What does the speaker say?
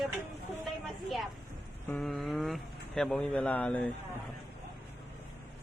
เพิ่งได้มาเสียบ แทบบ่มีเวลาเลยนะครับ